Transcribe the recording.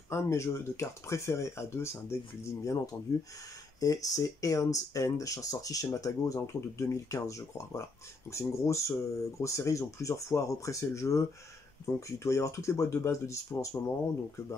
Un de mes jeux de cartes préférés à deux, c'est un deck building bien entendu, et c'est Aeon's End, sorti chez Matagot aux alentours de 2015 je crois. Voilà. Donc c'est une grosse, grosse série, ils ont plusieurs fois repressé le jeu, donc il doit y avoir toutes les boîtes de base de dispo en ce moment, donc